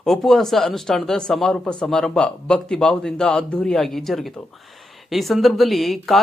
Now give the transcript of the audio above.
ಉಪವಾಸ ಅನುಷ್ಠಾನದ ಸಮಾರೋಪ ಸಮಾರಂಭ ಭಕ್ತಿಭಾವದಿಂದ ಅದ್ದೂರಿಯಾಗಿ ಜರುಗಿತು. ಈ ಸಂದರ್ಭದಲ್ಲಿ.